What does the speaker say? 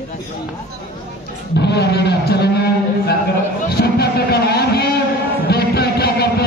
भैया रेडर चलेंगे, super tackle आ गए, देखते हैं क्या करते।